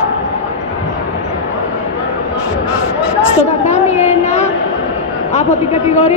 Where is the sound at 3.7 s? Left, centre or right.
Left.